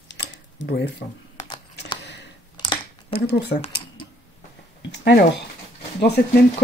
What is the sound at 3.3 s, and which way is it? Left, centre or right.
Speech, left.